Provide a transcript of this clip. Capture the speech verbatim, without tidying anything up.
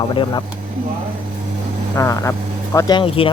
เหมือนเดิมนะครับ อ่านะครับ ก็แจ้งอีกทีนะ